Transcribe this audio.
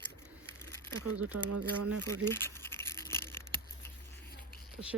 এখন জুটার মাঝে অনেক করি। তো।